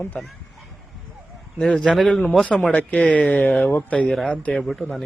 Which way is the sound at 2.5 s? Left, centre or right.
Left.